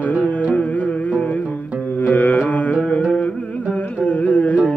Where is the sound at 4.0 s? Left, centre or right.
Left.